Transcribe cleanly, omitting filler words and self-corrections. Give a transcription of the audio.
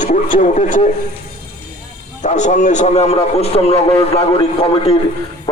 গর্জে উঠেছে। তার সঙ্গে সঙ্গে আমরা বৈষ্ণবনগর নাগরিক কমিটির।